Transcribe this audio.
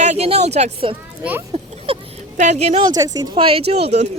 Belgeni alacaksın. Ne? Belgeni alacaksın. İtfaiyeci oldun.